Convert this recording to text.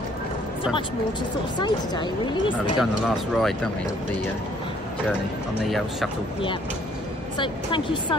There's not much more to sort of say today, really, is there? No, we've done the last ride, don't we, of the journey on the shuttle. Yeah. So thank you so